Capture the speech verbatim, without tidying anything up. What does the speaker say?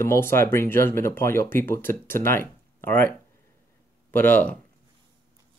The Most High bring judgment upon your people to, tonight. All right. But uh.